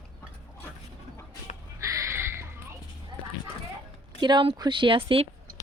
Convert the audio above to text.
কিরম খুশি আসিফ?